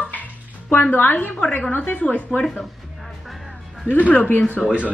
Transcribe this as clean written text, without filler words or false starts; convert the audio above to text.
Cuando alguien pues reconoce su esfuerzo. Yo siempre lo pienso. O eso.